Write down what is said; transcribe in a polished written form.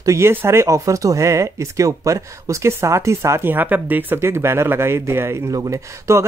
तो ये सारे ऑफर्स तो है इसके ऊपर। उसके साथ ही साथ यहाँ पे आप देख सकते हो कि बैनर लगाए दिया है इन लोगों ने। तो अगर